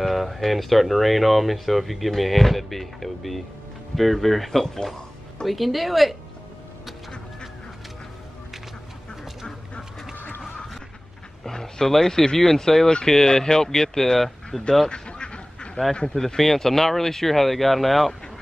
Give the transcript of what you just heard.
And it's starting to rain on me, so if you give me a hand, it would be very, very helpful. We can do it. So Lacey, if you and Sayla could help get the ducks back into the fence. I'm not really sure how they got them out.